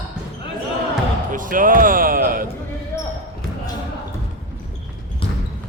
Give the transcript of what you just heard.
Good shot.